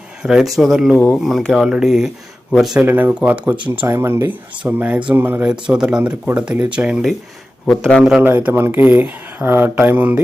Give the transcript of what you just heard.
రైతు సోదరులు మనకి ఆల్రెడీ వర్షాలు అనేవి కోతకు వచ్చిన టైం అండి. సో మ్యాక్సిమం మన రైతు సోదరులందరికీ కూడా తెలియచేయండి. ఉత్తరాంధ్రలో అయితే మనకి టైం ఉంది.